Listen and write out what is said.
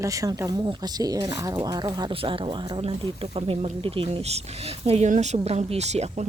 Siyang damo kasi yan araw-araw, halos araw-araw nandito kami maglilinis. Ngayon na sobrang busy ako.